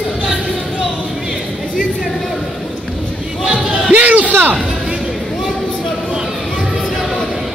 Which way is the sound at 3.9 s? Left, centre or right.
Right.